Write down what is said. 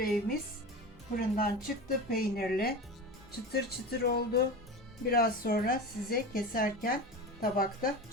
Böreğimiz fırından çıktı, peynirli, çıtır çıtır oldu. Biraz sonra size keserken tabakta.